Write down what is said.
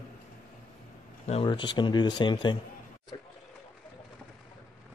Now we're just going to do the same thing.